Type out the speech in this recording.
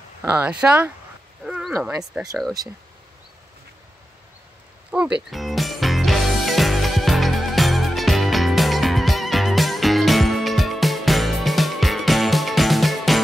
Așa. Nu mai este așa roșie. Un pic.